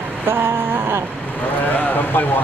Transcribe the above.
Ah. Sampai.